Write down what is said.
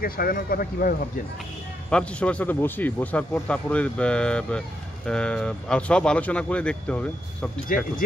সাজানোর কথা কিভাবে ভাবছেন? ভাবছি সবার সাথে বসি, বসার পর তারপরে সব আলোচনা করে দেখতে হবে সব ঠিকঠাক।